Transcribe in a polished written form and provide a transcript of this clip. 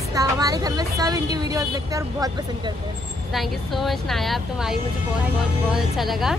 हमारे घर में सब इनकी वीडियोस देखते हैं और बहुत पसंद करते हैं। Thank you so much Nayab, तुम्हारी मुझे बहुत बहुत बहुत अच्छा लगा।